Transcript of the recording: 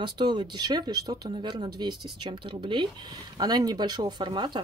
Она стоила дешевле, что-то, наверное, 200 с чем-то рублей. Она небольшого формата.